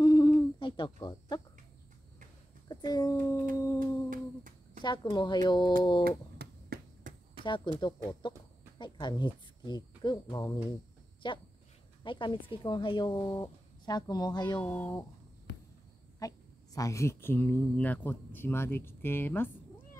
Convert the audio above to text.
はい、とことこ。こつん。シャークもおはよう。シャークんとことこ。はい、かみつきくん、もみちゃん。はい、かみつきくんおはよう。シャークもおはよう。はい、最近みんなこっちまで来てます。